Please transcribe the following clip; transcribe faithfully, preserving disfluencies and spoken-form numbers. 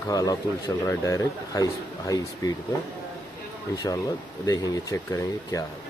लातूर चल रहा है direct high high speed पर। इंशाल्लाह देखेंगे, चेक करेंगे क्या है।